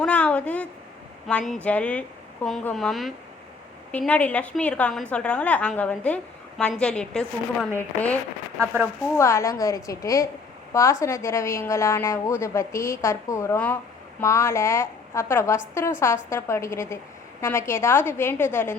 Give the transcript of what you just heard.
மூணாவது மஞ்சள் குங்குமம். பின்னாடி லக்ஷ்மி இருக்காங்கன்னு சொல்கிறாங்களே, அங்கே வந்து மஞ்சள் இட்டு குங்குமம் இட்டு அப்புறம் பூவை அலங்கரிச்சிட்டு வாசனை திரவியங்களான ஊதுபத்தி, கற்பூரம், மாலை, அப்புறம் வஸ்திரம் சாஸ்திரப்படுகிறது. நமக்கு ஏதாவது வேண்டுதல்.